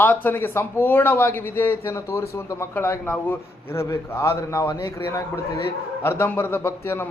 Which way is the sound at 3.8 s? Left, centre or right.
Left.